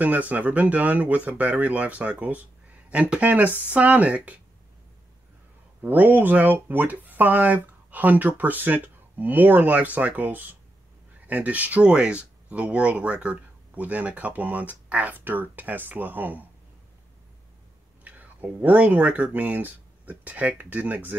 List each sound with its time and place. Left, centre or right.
0.0 s speech: right
5.8 s speech: right
18.0 s speech: right